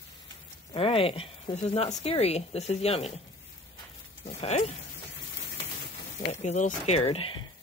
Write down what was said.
All right, this is not scary. This is yummy. Okay. Might be a little scared.